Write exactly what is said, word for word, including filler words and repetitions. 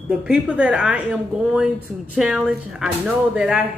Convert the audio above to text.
The people that I am going to challenge, I know that I